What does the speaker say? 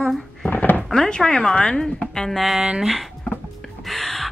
I'm gonna try them on and then